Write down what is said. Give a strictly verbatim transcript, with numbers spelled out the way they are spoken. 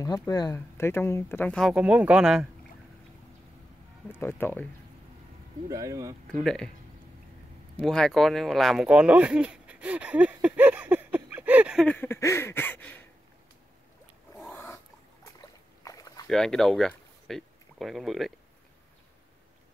Hấp với à, thấy trong trong thau có mỗi một con à. Tội tội. Cú đệ luôn hả? Cứu đệ. Mua hai con nhưng mà làm một con thôi. Kìa anh cái đầu kìa. Đấy, con này con bự đấy.